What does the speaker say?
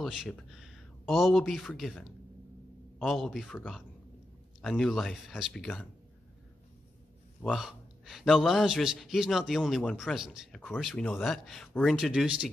Fellowship, all will be forgiven. All will be forgotten. A new life has begun. Wow. Now Lazarus, he's not the only one present. Of course, we know that. We're introduced to